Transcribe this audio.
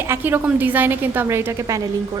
একই রকম ডিজাইনে কিন্তু আমরা এটাকে প্যানেলিং করে।